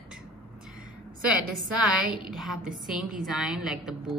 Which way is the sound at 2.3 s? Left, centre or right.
Centre.